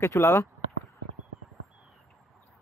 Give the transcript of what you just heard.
Qué chulada.